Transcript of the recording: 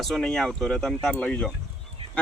પાછો નહીં આવતો રે, તમે તાર લઈ જાઓ.